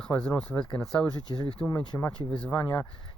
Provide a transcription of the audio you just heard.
Zachować zdrową sylwetkę na całe życie. Jeżeli w tym momencie macie wyzwania